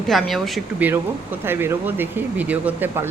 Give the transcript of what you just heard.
আমি অবশ্য একটু বেরোবো, কোথায় বেরোবো দেখি, ভিডিও করতে পারলে।